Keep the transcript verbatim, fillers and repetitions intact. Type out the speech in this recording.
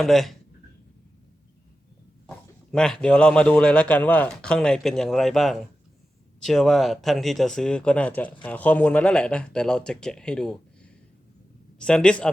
เลย มาเดี๋ยวเรามาดูเลยแล้วกันว่าข้างในเป็นอย่างไรบ้าง เชื่อว่าท่านที่จะซื้อก็น่าจะหาข้อมูลมาแล้วแหละนะ แต่เราจะแกะให้ดู SanDisk.